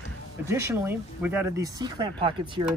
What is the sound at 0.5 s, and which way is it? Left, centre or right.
Speech, centre.